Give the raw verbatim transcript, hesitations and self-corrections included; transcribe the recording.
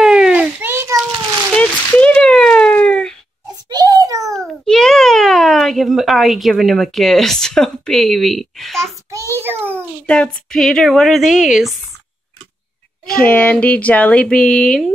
It's Peter. It's Peter. It's Peter. Yeah. Give him. Oh, you're giving him a kiss. Oh, baby. That's Peter. That's Peter. What are these? Candy jelly beans.